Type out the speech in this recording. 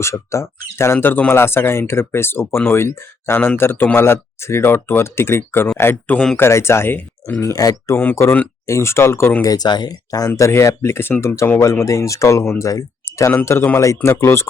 शकता. त्यानंतर तुम्हाला असा काय इंटरफेस ओपन होईल. त्यानंतर तुम्हाला थ्री डॉटवरती क्लिक करून add to home करायचं आहे आणि add to home करून इन्स्टॉल करून घ्यायचं आहे. त्यानंतर हे ॲप्लिकेशन तुमच्या मोबाईलमध्ये इन्स्टॉल होऊन जाईल. त्यानंतर तुम्हाला इथनं क्लोज.